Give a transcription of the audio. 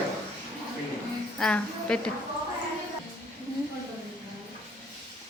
పెట్టు.